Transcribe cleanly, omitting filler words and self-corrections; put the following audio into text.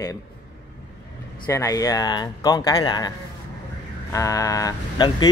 Xe này có một cái là đăng ký.